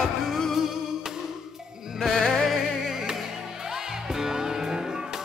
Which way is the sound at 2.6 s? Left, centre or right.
Centre.